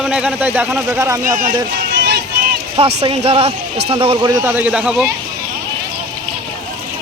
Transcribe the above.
না এখানে, তাই দেখানো বেকার। আমি আপনাদের ফার্স্ট সেকেন্ড যারা স্থান দখল করেছে তাদেরকে দেখাবো।